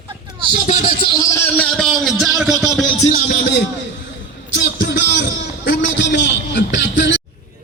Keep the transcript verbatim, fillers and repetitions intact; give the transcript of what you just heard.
সপাটে চালালেন এবং যার কথা বলছিলাম আমি, চট্টগ্রাম অন্যতম ক্যাপ্টেন।